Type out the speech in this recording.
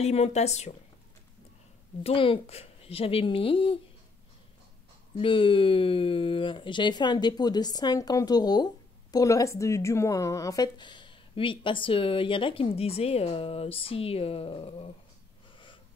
Alimentation. Donc, j'avais fait un dépôt de 50 € pour le reste du mois, hein. En fait, oui, parce qu'il y en a qui me disaient si.